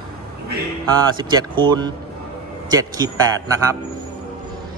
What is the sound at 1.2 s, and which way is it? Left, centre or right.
A man's voice, centre.